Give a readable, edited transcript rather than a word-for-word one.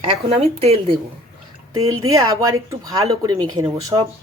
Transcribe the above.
এখন আমি তেল দেব। তেল দিয়ে আবার একটু ভালো করে মেখে নেব সব।